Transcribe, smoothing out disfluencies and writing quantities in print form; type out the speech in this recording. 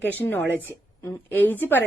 Knowledge. Age.